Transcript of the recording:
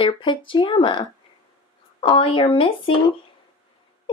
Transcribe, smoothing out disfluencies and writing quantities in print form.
Their pajama. All you're missing